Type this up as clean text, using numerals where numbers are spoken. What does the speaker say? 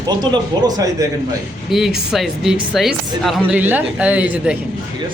কতটা বড় সাইজ দেখেন ভাই। Big size, big size, আলহামদুলিল্লাহ। এই যে দেখেন। ঠিক আছে।